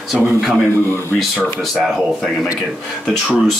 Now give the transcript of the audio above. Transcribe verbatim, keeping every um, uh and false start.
So we would come in, we would resurface that whole thing and make it the true.